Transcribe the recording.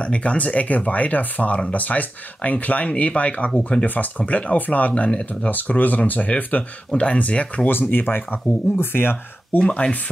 Eine ganze Ecke weiterfahren. Das heißt, einen kleinen E-Bike-Akku könnt ihr fast komplett aufladen, einen etwas größeren zur Hälfte und einen sehr großen E-Bike-Akku ungefähr um ein